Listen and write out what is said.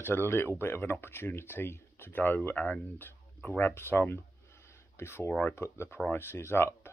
It's a little bit of an opportunity to go and grab some before I put the prices up.